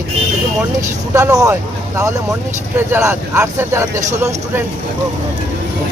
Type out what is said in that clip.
যদি morning shift উঠানো হয়, তাহলে মর্নিং শিফটের যারা আর্টসের যারা 150 জন স্টুডেন্ট।